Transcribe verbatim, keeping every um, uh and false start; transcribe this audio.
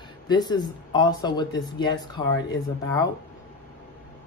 This is also what this yes card is about.